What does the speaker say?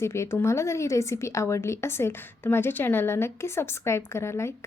तुम्हाला जर ही रेसिपी आवडली असेल तर माझ्या चॅनलला नक्की सबस्क्राईब करा, लाईक.